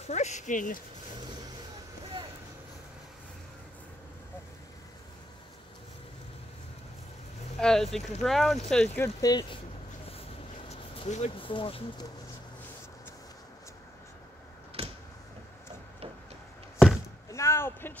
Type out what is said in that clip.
Christian. As the crowd says good pitch. We're looking for more people. And now pinch.